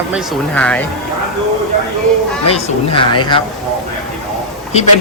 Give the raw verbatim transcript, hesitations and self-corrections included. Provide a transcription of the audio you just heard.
ไม่สูญหาย ไม่สูญหายครับ พี่เป็น